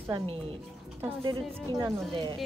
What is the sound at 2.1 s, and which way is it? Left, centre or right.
Speech, centre.